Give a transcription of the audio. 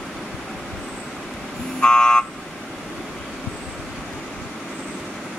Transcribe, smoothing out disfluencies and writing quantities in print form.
(no speech)